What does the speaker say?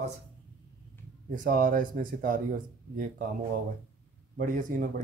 ये सारा इसमें सितारी और ये काम हुआ हुआ है, बड़ी हसीन और बड़ी।